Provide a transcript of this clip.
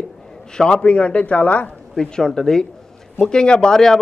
Shopping అంటే చాలా పిచ్చి ఉంటుంది. ముఖ్యంగా భార్య.